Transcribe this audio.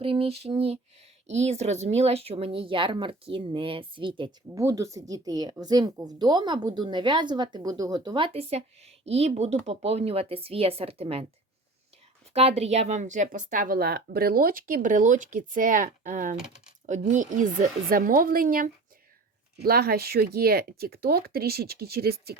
приміщенні і зрозуміла, що мені ярмарки не світять. Буду сидіти взимку вдома, буду нав'язувати, буду готуватися і буду поповнювати свій асортимент. В кадрі я вам вже поставила брелочки. Брелочки – це одні із замовлення. Благо, що є TikTok, трішечки через TikTok.